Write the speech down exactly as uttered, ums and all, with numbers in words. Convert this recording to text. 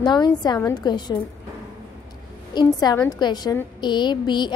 Now in seventh question, in seventh question, A, B.